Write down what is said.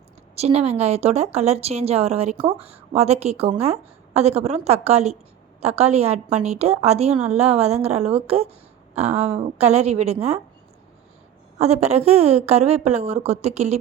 சின்ன வெங்காயத்தோட colour change ஆகிற வரைக்கும் வதக்கிக்கோங்க. அதுக்கப்புறம் தக்காளி ஆட் பண்ணிவிட்டு அதையும் நல்லா வதங்குற அளவுக்கு கிளறி விடுங்க. அது பிறகு கருவேப்பிலை ஒரு கொத்து கிள்ளி.